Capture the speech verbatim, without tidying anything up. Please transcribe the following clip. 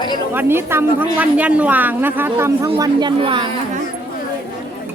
วันนี้ตำทั้งวันยันหว่างนะคะตำทั้งวันยันหว่างนะคะ